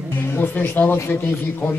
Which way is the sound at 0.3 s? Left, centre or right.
Left.